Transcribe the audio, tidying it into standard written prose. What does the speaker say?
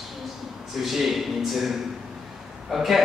Sushi, me too. Okay.